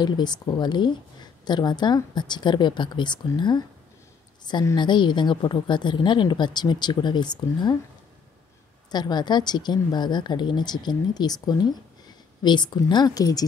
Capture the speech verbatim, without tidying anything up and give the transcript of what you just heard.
వేసుకోవాలి. తర్వాత పచ్చి కరివేపాకు వేసుకున్నా, సన్నగా ఈ విధంగా పొడవుగా తరిగిన రెండు పచ్చిమిర్చి కూడా వేసుకున్నా. తర్వాత చికెన్ బాగా కడిగిన చికెన్ని తీసుకొని వేసుకున్న కేజీ.